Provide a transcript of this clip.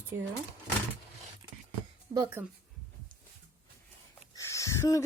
İstiyorum. Bakın. Şunu.